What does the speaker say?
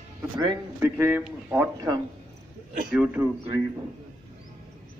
Spring became autumn due to grief.